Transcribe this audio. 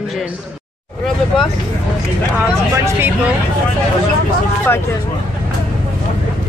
Engine. We're on the bus. It's a bunch of people. Fucking.